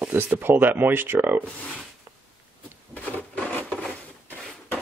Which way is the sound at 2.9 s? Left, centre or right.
Left.